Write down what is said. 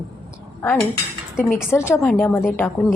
आणि ते मिक्सरच्या भांड्यामध्ये टाकून.